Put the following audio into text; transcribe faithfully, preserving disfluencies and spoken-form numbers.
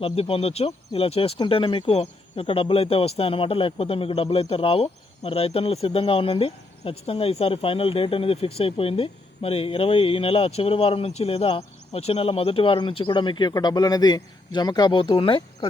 లబ్ధి పొందొచ్చు. ఇలా చేసుకుంటేనే మీకు ఈ యొక్క డబ్బులు అయితే వస్తాయన్నమాట. లేకపోతే మీకు డబ్బులు అయితే రావు. మరి రైతన్నలు సిద్ధంగా ఉండండి. ఖచ్చితంగా ఈసారి ఫైనల్ డేట్ అనేది ఫిక్స్ అయిపోయింది. మరి ఇరవై ఈ నెల చివరి వారం నుంచి లేదా వచ్చే నెల మొదటి వారం నుంచి కూడా మీకు ఈ యొక్క డబ్బులు అనేది జమ కాబోతూ ఉన్నాయి.